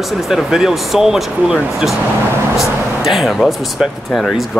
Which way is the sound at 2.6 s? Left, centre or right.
Centre.